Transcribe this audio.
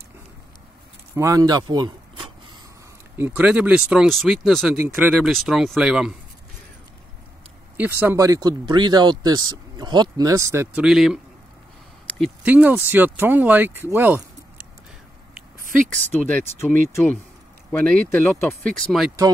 Wonderful. Incredibly strong sweetness and incredibly strong flavor. If somebody could breathe out this hotness that really, it tingles your tongue like, well, figs do that to me too. When I eat a lot of figs, my tongue